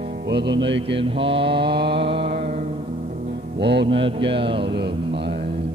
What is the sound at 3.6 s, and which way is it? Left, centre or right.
Music, right.